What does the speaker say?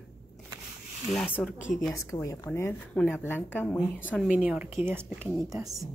Las orquídeas que voy a poner, una blanca, son mini orquídeas pequeñitas.